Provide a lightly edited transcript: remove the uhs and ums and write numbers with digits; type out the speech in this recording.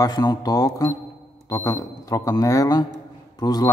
Baixo não toca, troca nela, para os